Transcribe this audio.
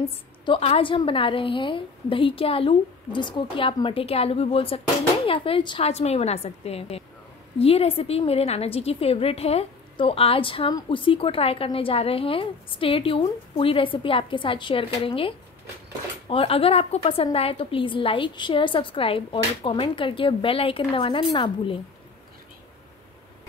तो आज हम बना रहे हैं दही के आलू, जिसको कि आप मटे के आलू भी बोल सकते हैं या फिर छाछ में ही बना सकते हैं। ये रेसिपी मेरे नाना जी की फेवरेट है, तो आज हम उसी को ट्राई करने जा रहे हैं। स्टे ट्यून, पूरी रेसिपी आपके साथ शेयर करेंगे। और अगर आपको पसंद आए तो please like, share, subscribe और कमेंट करके बेल आइकन दबाना ना भूलें।